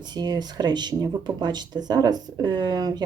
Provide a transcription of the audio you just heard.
Ці схрещення. Ви побачите зараз,